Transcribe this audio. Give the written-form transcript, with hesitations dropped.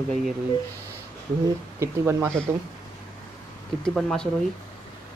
गई है रूही। रूही कितनी बदमाश हो तुम, कितनी बदमाश हो रूही।